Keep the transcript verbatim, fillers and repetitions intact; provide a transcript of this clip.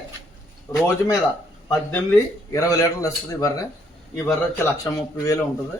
రోజు మీద పద్దెనిమిది ఇరవై లీటర్లు వస్తుంది ఈ బర్రె. ఈ బర్రె వచ్చి లక్ష ముప్పై వేలు ఉంటుంది.